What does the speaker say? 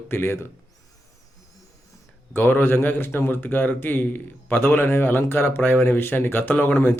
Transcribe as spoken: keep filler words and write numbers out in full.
లేదు. గౌరవ జంగా కృష్ణమూర్తి గారికి పదవులు అనేవి అలంకారప్రాయం అనే విషయాన్ని గతంలో కూడా మేము.